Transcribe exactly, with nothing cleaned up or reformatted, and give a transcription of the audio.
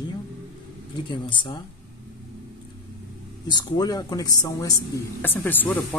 Clique em avançar. Escolha a conexão U S B. Essa impressora pode